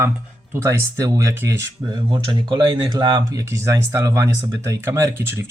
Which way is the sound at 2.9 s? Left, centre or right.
Right.